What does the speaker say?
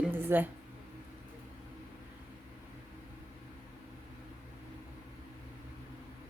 Elinize.